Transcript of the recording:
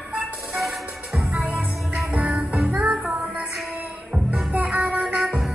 怪しげな身のこなしであらな。